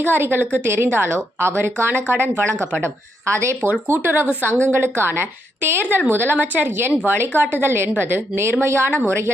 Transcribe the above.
அதிகாரிகளுக்கு தெரிந்தாலோ அவருக்கான கடன் வழங்கப்படும். அதேபோல் கூட்டுறவு சங்கங்களுக்கான தேர்தல் முதலமைச்சர் என் வழிகாட்டுதல் என்பது நேர்மையான முறையில்.